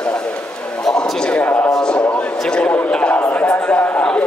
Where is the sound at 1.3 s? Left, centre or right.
Left.